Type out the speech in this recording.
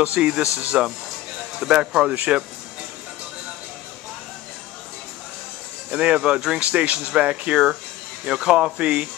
You'll see this is the back part of the ship. And they have drink stations back here, you know, coffee.